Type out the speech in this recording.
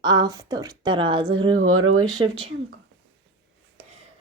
Автор Тарас Григорович Шевченко.